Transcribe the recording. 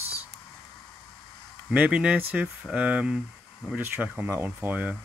Maybe native. Let me just check on that one for you.